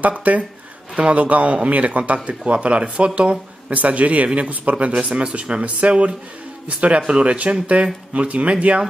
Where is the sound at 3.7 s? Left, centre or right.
Right.